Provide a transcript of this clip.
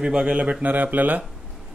बघायला भेटणार आहे आपल्याला.